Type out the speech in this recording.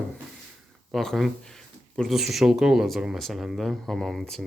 Baxın, burada suşolka olacaq məsələn də hamamın içində.